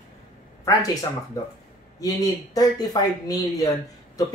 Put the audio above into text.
Franchise sa McDo. You need 35 million to